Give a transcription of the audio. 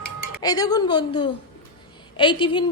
এই দেখুন বন্ধু, এই টিফিন।